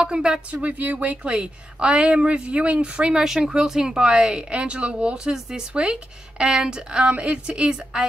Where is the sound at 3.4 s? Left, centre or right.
Centre.